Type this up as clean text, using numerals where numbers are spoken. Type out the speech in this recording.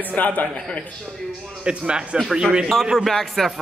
It's not dynamic. It's max effort, you idiot. Upper max effort.